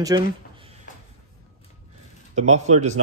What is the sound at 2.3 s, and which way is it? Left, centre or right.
Speech, right.